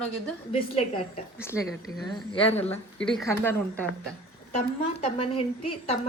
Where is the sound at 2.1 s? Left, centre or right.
Centre.